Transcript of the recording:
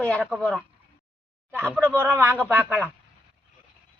இறக்க போகிறோம், சாப்பிட போகிறோம். வாங்க பார்க்கலாம்.